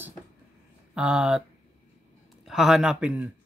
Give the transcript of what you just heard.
At hahanapin.